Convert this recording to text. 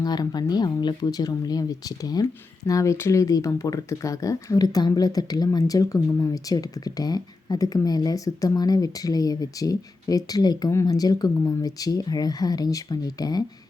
அலங்காரம் பண்ணி அவங்கள பூஜை ரூம்லேயும் வச்சுட்டேன். நான் வெற்றிலை தீபம் போடுறதுக்காக ஒரு தாம்பூலத்தட்டில் மஞ்சள் குங்குமம் வச்சு எடுத்துக்கிட்டேன். அதுக்கு மேலே சுத்தமான வெற்றிலையை வச்சு வெற்றிலைக்கும் மஞ்சள் குங்குமம் வச்சு அழகாக அரேஞ்ச் பண்ணிட்டேன்.